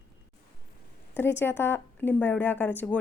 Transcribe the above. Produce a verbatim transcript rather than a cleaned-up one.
तर ह्याचे आता लिंबा एवढ्या आकाराचे गोळे.